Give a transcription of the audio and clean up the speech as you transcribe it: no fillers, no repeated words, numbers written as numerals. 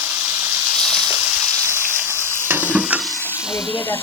আর এদিকে দেখো।